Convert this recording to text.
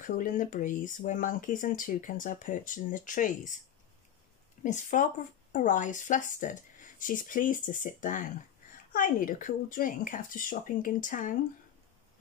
Cool in the breeze, where monkeys and toucans are perched in the trees. Miss Frog arrives flustered. She's pleased to sit down. I need a cool drink after shopping in town.